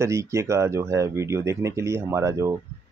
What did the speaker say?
तरीके का जो है वीडियो देखने के लिए हमारा जो